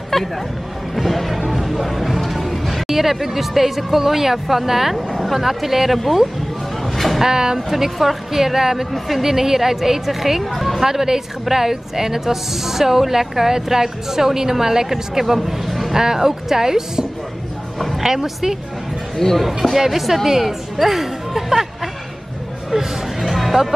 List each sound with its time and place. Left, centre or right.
0.1 s speech: centre
0.9 s music: centre
2.9 s a woman's voice: centre
4.9 s speech: centre
6.8 s a sound: centre
7.2 s speech: right
7.5 s a woman's voice: centre
10.9 s a woman's voice: centre
15.9 s a woman's voice: centre
17.7 s music: centre
18.0 s a woman's voice: centre
19.1 s speech: centre
19.4 s a woman's voice: centre
23.2 s music: centre